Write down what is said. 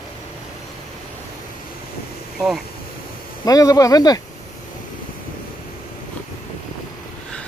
Oh. Vénganse pues, vente.